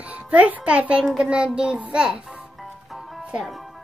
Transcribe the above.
First, guys, I'm gonna do this. So.